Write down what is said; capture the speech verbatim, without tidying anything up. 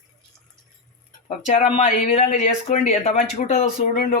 పప్పుచారమ్మ ఈ విధంగా చేసుకోండి, ఎంత మంచిగా ఉంటుందో చూడండి.